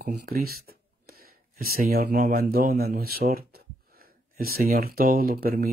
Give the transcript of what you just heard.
Con Cristo. El Señor no abandona, no exhorta. El Señor todo lo permite.